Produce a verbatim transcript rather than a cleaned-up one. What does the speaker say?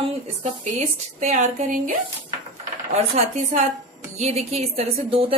हम इसका पेस्ट तैयार करेंगे। और साथ ही साथ ये देखिए इस तरह से दो।